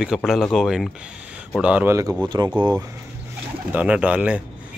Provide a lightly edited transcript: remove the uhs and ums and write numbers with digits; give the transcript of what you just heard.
कपड़ा लगा हुआ है इन उड़ार वाले कबूतरों को दाना डालने।